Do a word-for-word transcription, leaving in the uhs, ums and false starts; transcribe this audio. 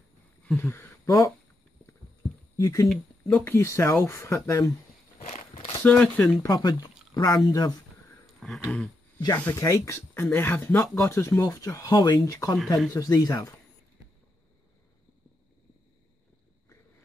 But you can look yourself at them certain proper brand of Jaffa Cakes, and they have not got as much orange contents as these have.